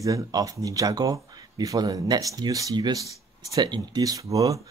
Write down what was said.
Season of Ninjago before the next new series set in this world.